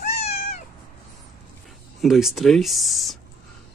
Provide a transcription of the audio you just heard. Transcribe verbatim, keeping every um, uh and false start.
Um, dois, três.